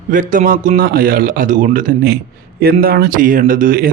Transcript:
വ്യക്തമാക്കുന്ന അയാൾ അതുകൊണ്ട് തന്നെ എന്താണ് ചെയ്യേണ്ടത്?